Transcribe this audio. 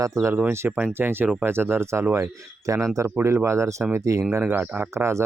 7,285 रुपयाचा दर चालू आहे. त्यानंतर पुढील बाजार समिती हिंगणघाट 11,000.